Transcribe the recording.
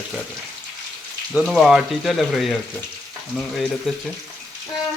ഇതൊന്ന് വാട്ടിയിട്ടല്ലേ ഫ്രൈ ആക്കുക, ഒന്ന് വെയിലത്ത് വെച്ച്.